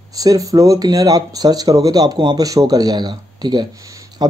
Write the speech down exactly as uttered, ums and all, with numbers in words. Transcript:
सिर्फ floor cleaner आप search करोगे तो आपको वहाँ पर शो कर जाएगा, ठीक है। अब।